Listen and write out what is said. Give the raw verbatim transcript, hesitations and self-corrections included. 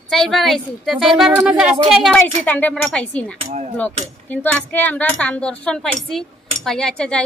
চারবার আইছি, তো চারবারের মধ্যে আজকে পাইছি, তান্ডে আমরা পাইছি না ব্লকে, কিন্তু আজকে আমরা তান দর্শন পাইছি, পাই। আচ্ছা যাই।